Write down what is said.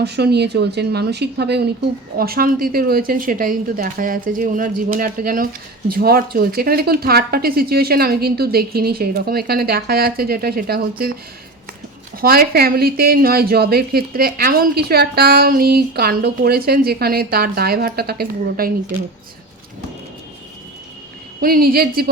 নিয়ে চলছেন, মানসিকভাবে উনি খুব অশান্তিতে রয়েছেন, সেটাই কিন্তু দেখা যাচ্ছে যে ওনার জীবনে একটা যেন ঝড় চলছে। এখানে দেখুন, third party situation আমি কিন্তু দেখিনি সেই রকম। এখানে দেখা যাচ্ছে যেটা, সেটা হচ্ছে হয় ফ্যামিলিতে নয় জবের ক্ষেত্রে এমন কিছু একটা উনি কাণ্ড করেছেন যেখানে তার দায়ভারটা তাকে পুরোটাই নিতে হচ্ছে। উনি নিজের জীবন।